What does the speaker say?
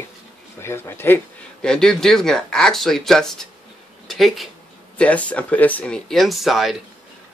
So here's my tape. What I'm going to do is I'm going to actually just take this and put this in the inside.